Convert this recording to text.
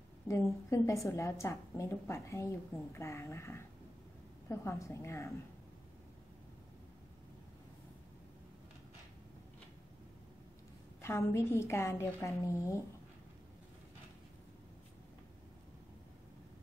ดึงขึ้นไปสุดแล้วจับเม็ดลูกปัดให้อยู่กึ่งกลางนะคะ เพื่อความสวยงาม ทำวิธีการเดียวกันนี้